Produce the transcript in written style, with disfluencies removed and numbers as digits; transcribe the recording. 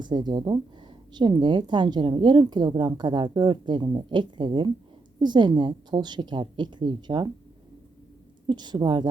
Ediyordum. Şimdi tencereme yarım kilogram kadar böğürtlenimi ekledim. Üzerine toz şeker ekleyeceğim. 3 su bardağı.